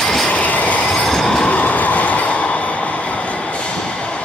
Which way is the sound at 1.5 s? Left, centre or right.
Left.